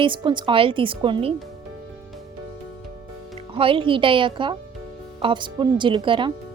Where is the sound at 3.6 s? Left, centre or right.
Centre.